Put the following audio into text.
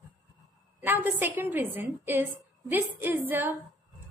Now the second reason is this is a